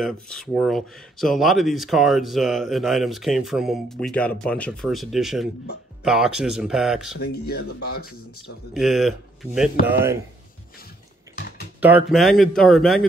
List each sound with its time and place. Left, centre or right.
0.0 s speech: centre
7.2 s speech: left
8.7 s speech: centre
11.8 s speech: centre